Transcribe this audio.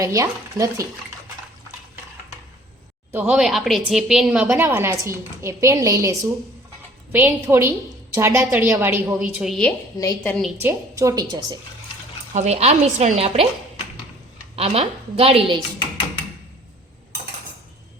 રહ્યા નથી. તો હવે આપણે જે પેનમાં બનાવવાના છીએ એ પેન લઈ લેશું. પેન થોડી જાડા તળિયાવાળી હોવી જોઈએ, નહીતર નીચે ચોંટી જશે. હવે આ મિશ્રણને આપણે આમાં ગાળી લઈશું.